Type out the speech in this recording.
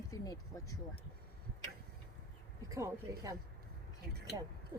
Definite for sure. You can't, you can. You can.